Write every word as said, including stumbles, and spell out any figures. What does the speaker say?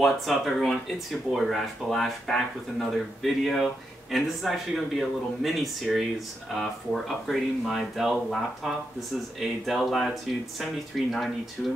What's up everyone, it's your boy Rash Balash back with another video, and this is actually going to be a little mini series uh, for upgrading my Dell laptop. This is a Dell Latitude seventy-three ninety-two.